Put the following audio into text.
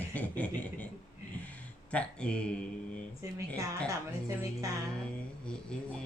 จะเอ ใช่ไหมคะถามมาเลยใช่ไหมคะ เอเอ